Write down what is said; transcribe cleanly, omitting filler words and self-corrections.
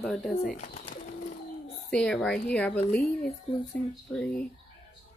Though it doesn't say it right here. I believe it's gluten-free.